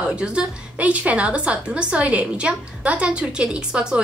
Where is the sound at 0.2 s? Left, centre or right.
Centre.